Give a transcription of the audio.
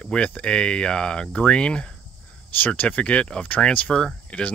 With a green certificate of transfer. It is